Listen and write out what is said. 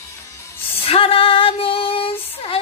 사람의.